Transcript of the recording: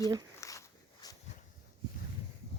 Є.